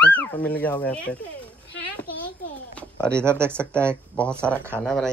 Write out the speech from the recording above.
तो मिल गया होगा फिर। और इधर देख सकते हैं बहुत सारा खाना बनाई।